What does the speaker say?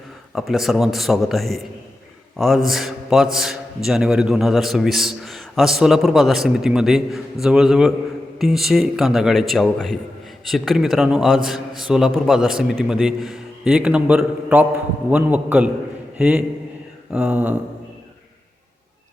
आपल्या सर्वांचं स्वागत आहे. आज 5 जानेवारी 2026. आज सोलापूर बाजार समितीमध्ये जवळजवळ 300 कांदा गाड्याची आवक आहे. शेतकरी मित्रांनो, आज सोलापूर बाजार समितीमध्ये एक number top one वक्कल हे.